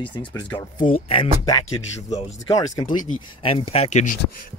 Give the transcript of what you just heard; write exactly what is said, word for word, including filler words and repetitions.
These things, but it's got a full M package of those. The car is completely M packaged.